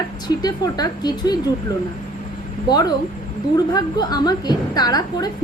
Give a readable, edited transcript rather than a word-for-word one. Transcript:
ছিটে ফোঁটা কিছুই জুটল না, বরং দুর্ভাগ্য আমাকে তাড়া করে।